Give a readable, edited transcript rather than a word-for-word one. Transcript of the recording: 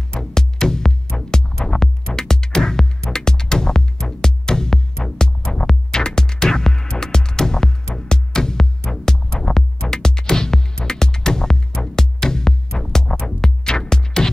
(no speech)